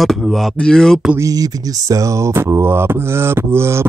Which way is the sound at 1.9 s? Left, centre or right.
Right.